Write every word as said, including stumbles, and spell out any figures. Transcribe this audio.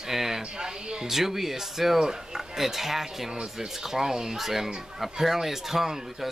And Juby is still attacking with its clones and apparently his tongue, because.